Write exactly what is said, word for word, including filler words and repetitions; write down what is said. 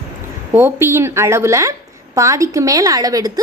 ஓபியின் அளவில் பாதிக்கு மேலே அளவெடுத்து.